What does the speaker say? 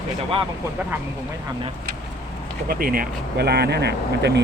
แต่ว่าบางคนก็ทำบางคนไม่ทำนะ ปกติเนี่ยเวลาเนี่ยมันจะมี